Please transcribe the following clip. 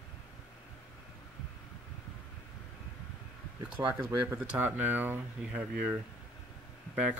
Your clock is way up at the top now. You have your back